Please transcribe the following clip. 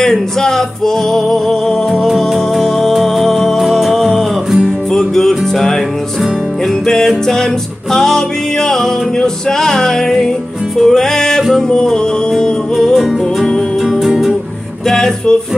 Friends are for. For good times and bad times, I'll be on your side forevermore. That's what